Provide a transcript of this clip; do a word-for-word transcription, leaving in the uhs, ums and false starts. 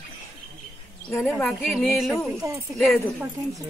కానీ మాకు నీళ్లు లేదు.